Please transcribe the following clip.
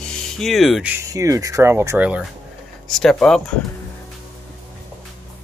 Huge, huge travel trailer. Step up.